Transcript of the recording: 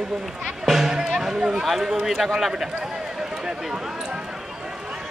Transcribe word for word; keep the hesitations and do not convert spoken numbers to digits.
आलू गोभी। आलू गोभी এটা कौन ला बेटा?